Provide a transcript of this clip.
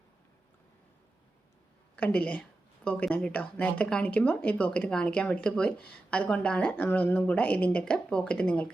കണ്ടില്ലേ, പോക്കറ്റ് കേട്ടോ. നേരത്തെ കാണിക്കുമ്പം ഈ പോക്കറ്റ് കാണിക്കാൻ വിട്ടുപോയി, അതുകൊണ്ടാണ് നമ്മളൊന്നും കൂടെ ഇതിന്റെയൊക്കെ പോക്കറ്റ് നിങ്ങൾക്ക്.